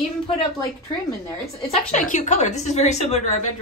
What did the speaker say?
Even put up like trim in there. It's actually a cute color. This is very similar to our bedroom.